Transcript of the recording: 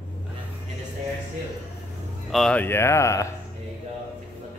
And the stairs too. Yeah. There you go. Take a look.